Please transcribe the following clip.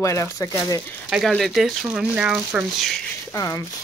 What else I got it? I got it this from now from.